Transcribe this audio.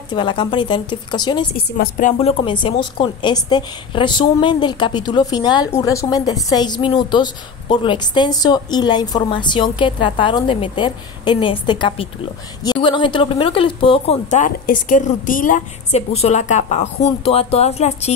Activar la campanita de notificaciones y sin más preámbulo comencemos con este resumen del capítulo final, un resumen de 6 minutos por lo extenso y la información que trataron de meter en este capítulo. Y bueno, gente, lo primero que les puedo contar es que Rutila se puso la capa junto a todas las chicas.